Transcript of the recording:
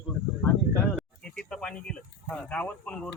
आणि काय शेतीत तर पाणी गेलं, गावात पण गोर.